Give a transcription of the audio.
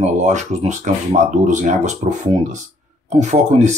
Tecnológicos nos campos maduros em águas profundas, com foco.